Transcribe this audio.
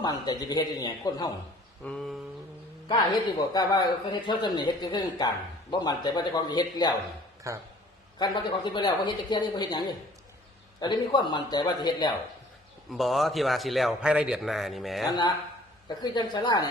มั่นใจสิไปเฮ็ดอีหยังคนเฮา กล้าเฮ็ดอยู่บ่กล้าว่าเฮ็ดเท่าซั่นนี่เฮ็ดอยู่เรื่องกลางบ่มั่นใจว่าเจ้าของสิเฮ็ดแล้วนี่ ครับ คันว่าเจ้าของสิบ่แล้วบ่เฮ็ดจักเทื่อนี่บ่เฮ็ดหยังนี่แต่ได้มีความมั่นใจว่าสิเฮ็ดแล้ว บ่ที่ว่าสิแล้วภายในเดือนหน้านี่แหม นั่นล่ะก็คือจังศาลาเน